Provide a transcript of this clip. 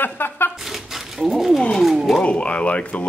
Ooh. Whoa, I like the